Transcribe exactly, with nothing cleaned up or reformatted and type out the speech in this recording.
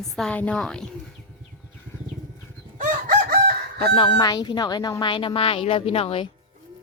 ทรายหน่อย กับน้องไม้พี่น้องเอ้ยน้องไม้นะมาอีกแล้วพี่น้องเอ้ย